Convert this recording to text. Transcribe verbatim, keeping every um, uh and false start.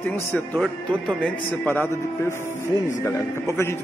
Tem um setor totalmente separado de perfumes, galera. Daqui a pouco a gente